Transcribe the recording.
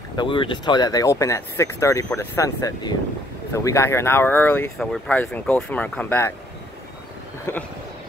But we were just told that they open at 6:30 for the sunset view. So we got here an hour early, so we're probably just gonna go somewhere and come back.